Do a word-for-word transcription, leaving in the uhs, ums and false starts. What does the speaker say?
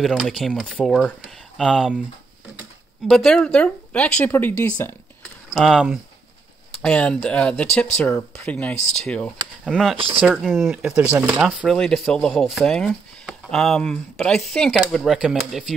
It only came with four. Um, but they're, they're actually pretty decent. Um, and uh, the tips are pretty nice too. I'm not certain if there's enough really to fill the whole thing. Um, but I think I would recommend if you